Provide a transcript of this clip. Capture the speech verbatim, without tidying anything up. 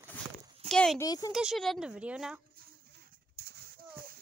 Gary, do you think I should end the video now?